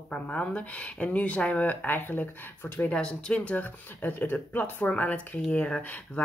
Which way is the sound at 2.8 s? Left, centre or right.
Centre.